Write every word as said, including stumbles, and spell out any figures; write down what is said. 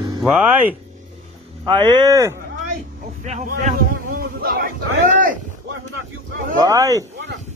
Vai! Aê! Vai! O ferro, o ferro! Vai! Vai!